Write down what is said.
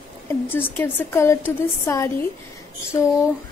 It just gives a color to this saree. So